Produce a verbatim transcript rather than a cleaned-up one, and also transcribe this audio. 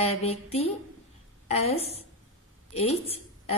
ব্যক্তি S H.